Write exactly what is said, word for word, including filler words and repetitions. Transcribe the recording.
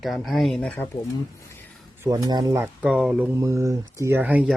การให้นะครับผม ส่วนงานหลักก็ลงมือเจียให้ยา